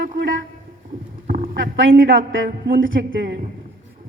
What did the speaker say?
కూడా. తప్పైంది డాక్టర్, ముందు చెక్ చేయండి.